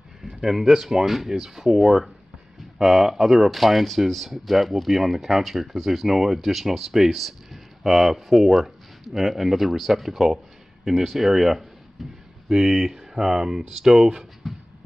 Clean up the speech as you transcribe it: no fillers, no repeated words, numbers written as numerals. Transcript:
And this one is for other appliances that will be on the counter, because there's no additional space for another receptacle in this area. The stove.